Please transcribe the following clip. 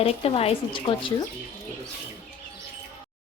Direct voice ఇచ్చుకోవచ్చు.